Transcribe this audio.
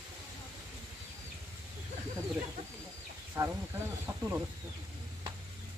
Sir wngkha 70.